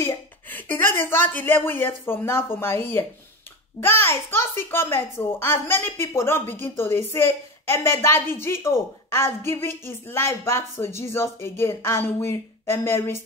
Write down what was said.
Ear. E just dey sound 11 years from now for my ear. Guys, come see comments o. As many people don begin to dey say, Daddy G.O. has given his life back to Jesus again and will.